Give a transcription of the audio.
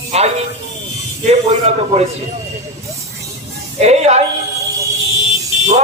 আইনকে পরিণত করেছে। এই আইন।